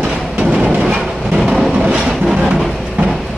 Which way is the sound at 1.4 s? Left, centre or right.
Centre.